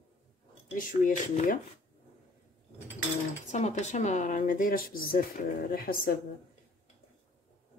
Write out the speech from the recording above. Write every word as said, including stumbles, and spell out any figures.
غير شوية شوية. حتى مطيشه ما راه ما دايرهش بزاف على حسب.